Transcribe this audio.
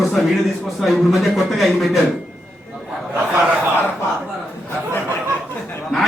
వీడు తీసుకొస్తా. ఇప్పుడు మధ్య కొత్తగా ఇది పెట్టారు.